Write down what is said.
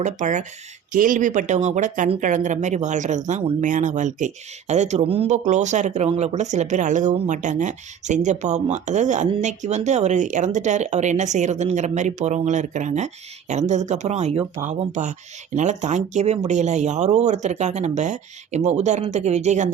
கேள்விப்பட்டவங்க கூட கண் கலங்குற மாதிரி வாழ்கிறது தான் உண்மையான வாழ்க்கை. அதாவது ரொம்ப க்ளோஸாக இருக்கிறவங்கள கூட சில பேர் அழுகவும் மாட்டாங்க. செஞ்ச பாவமாக, அதாவது அன்னைக்கு வந்து அவர் இறந்துட்டார், அவர் என்ன செய்கிறதுங்கிற மாதிரி போகிறவங்களும் இருக்கிறாங்க. இறந்ததுக்கப்புறம் ஐயோ பாவம்ப்பா, என்னால் தாங்கிக்கவே முடியலை, யாரோ ஒருத்தருக்காக நம்ம இப்போ உதாரணத்துக்கு விஜயகாந்த்.